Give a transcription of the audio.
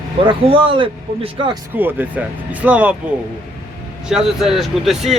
Порахували, по мішках сходиться. І слава Богу. Зараз оце ж досіємо.